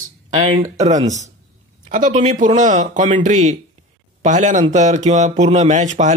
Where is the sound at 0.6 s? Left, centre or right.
Right.